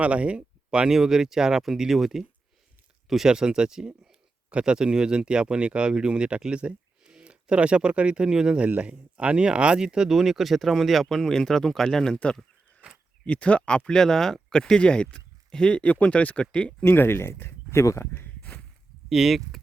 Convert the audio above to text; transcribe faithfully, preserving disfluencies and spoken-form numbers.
माल आहे. पाणी वगैरे चार आपण दिली होती तुषार संचाची, खताचं नियोजन ते आपण एका व्हिडिओमध्ये टाकलेच आहे. तर अशा प्रकारे इथं नियोजन झालेलं आहे. आणि आज इथं दोन एकर क्षेत्रामध्ये आपण यंत्रातून काढल्यानंतर इथं आपल्याला कट्टे जे आहेत हे एकोणचाळीस कट्टे निघालेले आहेत. हे बघा, एक.